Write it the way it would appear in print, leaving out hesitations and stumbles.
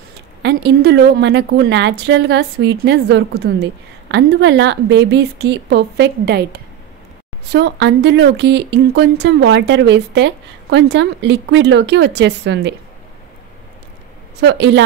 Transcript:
And ఇందులో మనకు న్యాచురల్గా స్వీట్నెస్ దొరుకుతుంది, అందువల్ల బేబీస్కి perfect diet. So అందులోకి ఇంకొంచెం వాటర్ వేస్తే కొంచెం లిక్విడ్లోకి వచ్చేస్తుంది. సో ఇలా.